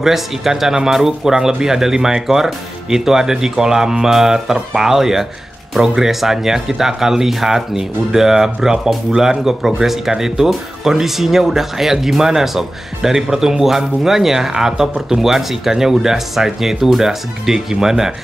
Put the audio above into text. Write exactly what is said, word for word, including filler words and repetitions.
Progres ikan Channa Maru kurang lebih ada lima ekor, itu ada di kolam uh, terpal ya. Progresannya kita akan lihat nih, udah berapa bulan gue progres ikan itu, kondisinya udah kayak gimana sob. Dari pertumbuhan bunganya atau pertumbuhan si ikannya udah size-nya itu udah segede gimana.